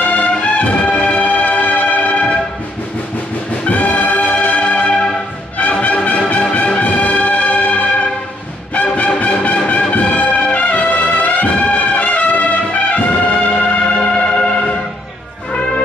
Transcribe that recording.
(no speech)